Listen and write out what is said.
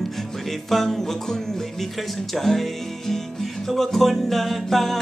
เมื่อได้ฟังว่าคุณไม่มีใครสนใจ แต่ว่าคนหน้าตา